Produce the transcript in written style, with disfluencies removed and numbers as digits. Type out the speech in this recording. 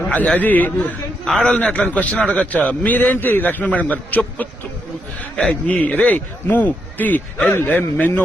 అది ఆడల్ని అట్లా క్వశ్చన్ అడగచ్చా? మీరేంటి లక్ష్మీ మేడం గారు చెప్పు రే ము T L M N.